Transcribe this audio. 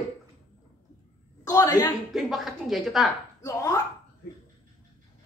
Có đại nhân. Kiếm bắt khách về cho ta. Rõ.